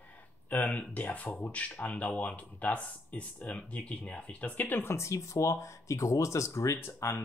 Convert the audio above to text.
Der verrutscht andauernd und das ist wirklich nervig. Das gibt im Prinzip vor, wie groß das Grid an